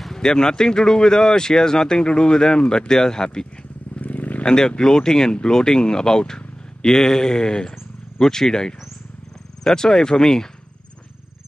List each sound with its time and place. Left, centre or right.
0.2 s speech: centre
4.0 s wild animals: left
4.5 s speech: centre